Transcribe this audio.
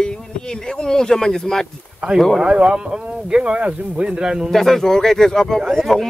Iyi ndekumusha manje smart. Aiwa, aiwa, mugenga uya zvimboenderani. Tasazvawakaita izvo apa ubva.